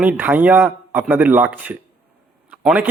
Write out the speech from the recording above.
ঢাইয়া আপনাদের লাগছে। অনেকে।